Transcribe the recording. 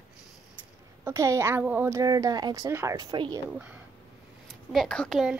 Okay, I will order the eggs and heart for you. Get cooking.